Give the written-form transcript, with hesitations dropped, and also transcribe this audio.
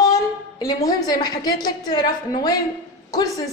اللي مهم زي ما حكيت لك تعرف انه وين كل.